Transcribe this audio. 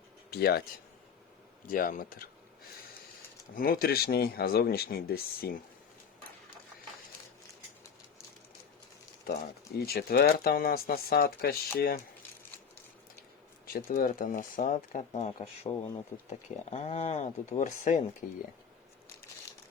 5 діаметр. Внутрішній, а зовнішній десь 7. Так, і четверта у нас насадка ще. Четверта насадка. Так, а що воно тут таке? А, тут ворсинки є.